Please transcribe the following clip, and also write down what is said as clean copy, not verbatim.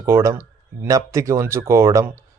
జ్ఞప్తికి ఉంచుకోవడం.